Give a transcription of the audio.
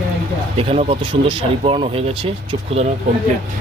এখানেও কত সুন্দর শাড়ি পরানো হয়ে গেছে, চক্ষুদান কমপ্লিট।